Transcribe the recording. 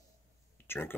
Drink.